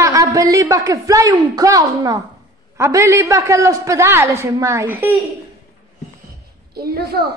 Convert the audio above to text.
A Belliba che fly un corno! A Belliba che all'ospedale, semmai. Lo so.